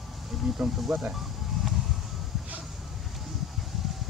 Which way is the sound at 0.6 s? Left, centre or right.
Right.